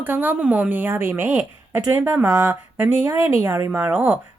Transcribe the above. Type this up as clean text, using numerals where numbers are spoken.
ကောင်းကောင်းမွန်မွန်မြင်ရပေမဲ့အတွင်းဘက်မှာမမြင်ရတဲ့နေရာတွေမှာတော့